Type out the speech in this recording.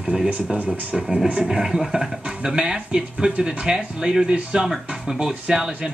Because I guess it does look sick on Instagram. The mask gets put to the test later this summer when both Salas and